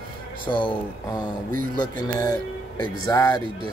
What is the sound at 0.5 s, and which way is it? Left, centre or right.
Speech, centre.